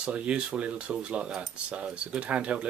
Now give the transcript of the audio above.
Of useful little tools like that. So it's a good handheld.